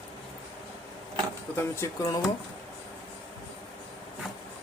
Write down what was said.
প্রথমে আমি চেক করে নেবো।